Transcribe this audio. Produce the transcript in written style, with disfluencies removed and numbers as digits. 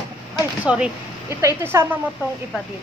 Ay, sorry. Ito, sama mo tong iba dito.